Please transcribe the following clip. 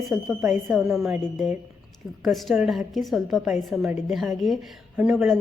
ಸ್ವಲ್ಪ ಪಾಯಸವನ್ನು ಮಾಡಿದ್ದೆ, ಕಸ್ಟರ್ಡ್ ಹಾಕಿ ಸ್ವಲ್ಪ ಪಾಯಸ ಮಾಡಿದ್ದೆ. ಹಾಗೆಯೇ ಹಣ್ಣುಗಳನ್ನು.